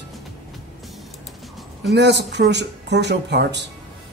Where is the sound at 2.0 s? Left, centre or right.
Right.